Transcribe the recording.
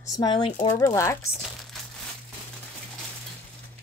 Smiling or relaxed.